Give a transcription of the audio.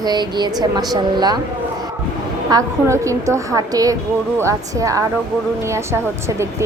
হয়ে গিয়েছে মাশাআল্লাহ। এখনও কিন্তু হাটে গরু আছে, আরও গরু নিয়ে আসা হচ্ছে দেখতে।